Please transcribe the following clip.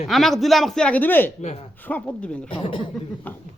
আমাকে দিলে আমাকে চেরাকে দিবে? শপথ দিবে, শপথ।